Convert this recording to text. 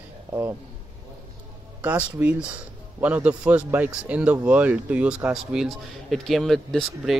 Cast wheels, one of the first bikes in the world to use cast wheels. It came with disc brakes.